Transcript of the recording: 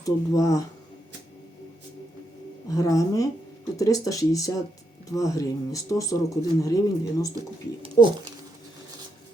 Грами, то 362 гривні, 141 гривень 90 копійок. О!